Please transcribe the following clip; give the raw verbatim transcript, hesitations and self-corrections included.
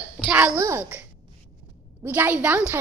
Ty, look. We got you Valentine's.